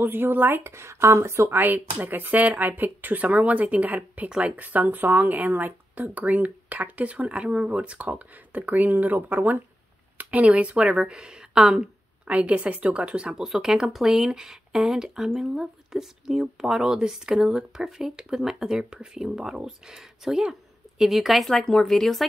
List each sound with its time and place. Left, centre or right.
0.0 s speech: right
1.5 s a woman's voice: right; by 22.2 s centre